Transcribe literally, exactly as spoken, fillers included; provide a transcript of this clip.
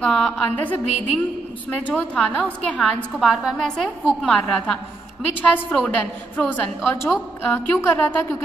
अंदर से ब्रीदिंग उसमें जो था ना, उसके हैंड्स को बार बार में ऐसे फूक मार रहा था। Which has frozen frozen और जो uh, क्यों कर रहा था? क्योंकि।